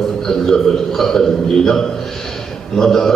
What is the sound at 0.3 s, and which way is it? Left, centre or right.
A man's voice, centre.